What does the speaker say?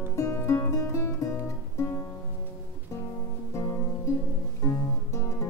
(no speech)